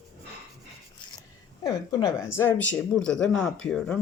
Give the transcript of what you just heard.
Evet, buna benzer bir şey. Burada da ne yapıyorum?